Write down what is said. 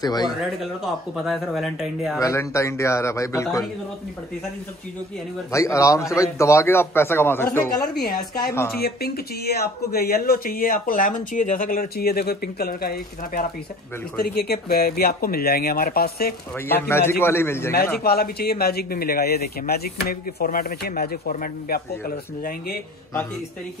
भाई। और red colour तो आपको पता है sir, Valentine day आ रहा है, वैलेंटाइन डे आ रहा है भाई, बिल्कुल। बताने की जरूरत नहीं पड़ती सर इन सब चीजों की। एनिवर्सरी भाई आराम से भाई दबा के आप पैसा कमा सकते हो। कलर भी है, स्काई ब्लू चाहिए, पिंक चाहिए आपको, येलो चाहिए, आपको लेमन चाहिए, जैसा कलर चाहिए। देखो पिंक कलर का ये कितना प्यारा पीस है। इस तरीके के भी आपको मिल जाएंगे हमारे पास से। ये मैजिक वाले मिल जाएंगे, मैजिक वाला भी चाहिए, मैजिक भी मिलेगा। ये देखिए मैजिक में भी फॉर्मेट में चाहिए, मैजिक फॉर्मेट में भी आपको कलर्स मिल जाएंगे। बाकी इस तरीके।